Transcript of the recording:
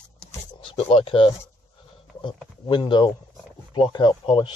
It's a bit like a window block out polish.